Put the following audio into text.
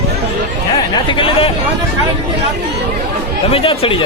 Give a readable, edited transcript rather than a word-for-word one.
હે, ત્યાંથી કેટલી થાય? તમે ક્યાં ચડી?